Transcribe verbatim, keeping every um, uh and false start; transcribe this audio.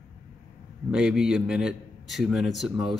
Maybe a minute, two minutes at most.